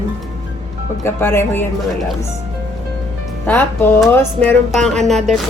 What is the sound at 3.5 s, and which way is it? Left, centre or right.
Speech, centre.